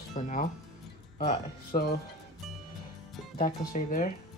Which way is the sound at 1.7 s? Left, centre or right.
Left.